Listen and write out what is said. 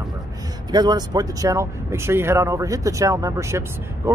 If you guys want to support the channel, make sure you head on over, hit the channel memberships, go